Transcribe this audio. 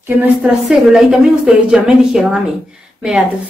Que nuestra célula, y también ustedes ya me dijeron a mí, mediante sus